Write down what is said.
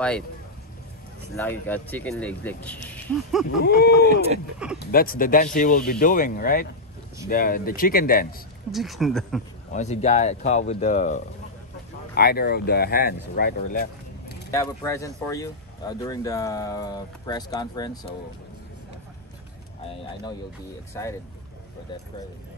Fight. It's like a chicken leg. Like. That's the dance he will be doing, right? The chicken dance. Chicken dance. Once he got caught with the either of the hands, right or left. I have a present for you during the press conference, so I know you'll be excited for that present.